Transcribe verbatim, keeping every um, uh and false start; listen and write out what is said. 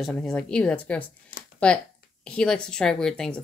Or something. He's like, ew, that's gross. But he likes to try weird things.